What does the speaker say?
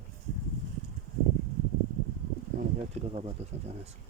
Mana her türlü kabartırsan canı.